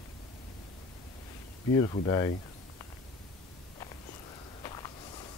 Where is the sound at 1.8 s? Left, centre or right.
Centre.